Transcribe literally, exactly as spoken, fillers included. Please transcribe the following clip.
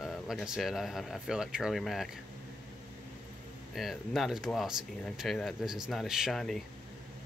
Uh, like I said, I, I feel like Charlie Mack. Uh, not as glossy, I can tell you that. This is not as shiny.